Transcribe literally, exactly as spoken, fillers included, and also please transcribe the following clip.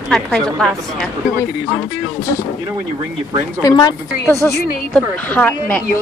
I played it last year. Like it is old school. You know when you ring your friends on the We might. This is the park map.